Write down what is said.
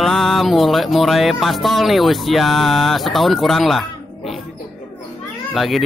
Mulai pastol nih, usia setahun kurang lah. Lagi.